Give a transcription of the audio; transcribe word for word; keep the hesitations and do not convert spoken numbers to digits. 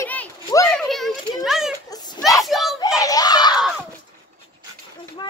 We're here with another special video!